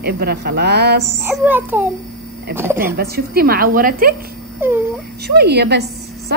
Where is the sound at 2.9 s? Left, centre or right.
Right.